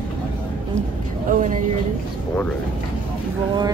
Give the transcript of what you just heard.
Owen, are you ready? Born ready. Born.